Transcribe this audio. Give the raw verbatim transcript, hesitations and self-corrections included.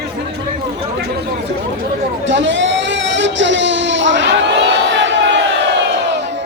চলো চলো।